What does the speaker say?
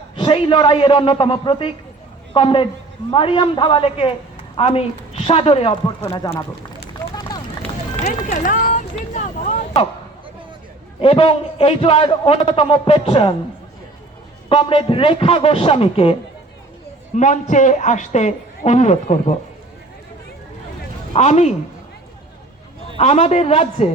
সেই লড়াইয়ের অন্যতম প্রতীক কমরেড মারিয়াম ধাওয়ালেকে আমি সাদরে অভ্যর্থনা জানাবো। এবং এইটার অন্যতম পেট্রন কমরেড রেখা গোস্বামীকে মঞ্চে আসতে অনুরোধ করব। আমি আমাদের রাজ্যে।